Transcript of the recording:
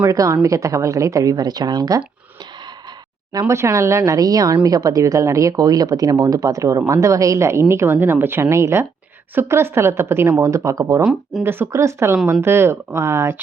முழுக்க ஆன்மீக தகவல்களை தழுவி வர சேனலுங்க. நம்ம சேனலில் நிறைய ஆன்மீக பதிவுகள், நிறைய கோயிலை பற்றி நம்ம வந்து பார்த்துட்டு வரோம். அந்த வகையில் இன்றைக்கி வந்து நம்ம சென்னையில் சுக்கிரஸ்தலத்தை பற்றி நம்ம வந்து பார்க்க போகிறோம். இந்த சுக்கிரஸ்தலம் வந்து